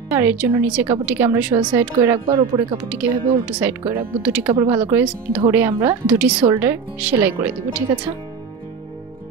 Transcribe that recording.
আর এর জন্য নিচের কাপড়টিকে আমরা সোজা সাইড করে রাখবো আর উপরের কাপড়টিকে এভাবে উল্টো সাইড করে রাখবো। দুটি কাপড় ভালো করে ধরে আমরা দুটি শোল্ডার সেলাই করে দিব, ঠিক আছে?